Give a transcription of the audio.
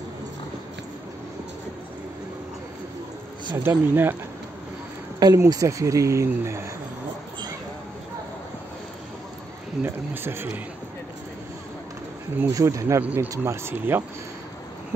هذا ميناء المسافرين، ميناء المسافرين الموجود هنا بمدينة مارسيليا.